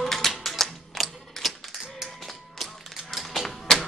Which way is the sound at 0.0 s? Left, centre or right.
Centre.